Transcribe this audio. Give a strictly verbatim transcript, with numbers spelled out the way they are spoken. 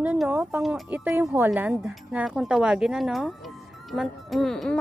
Ano no, pang, ito yung Holland na kung tawagin ano. Man, mm,